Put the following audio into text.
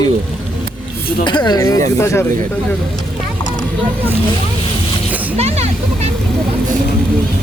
জুতা ছাড়ো, জুতা ছাড়ো।